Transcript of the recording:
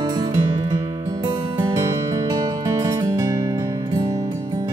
(no speech)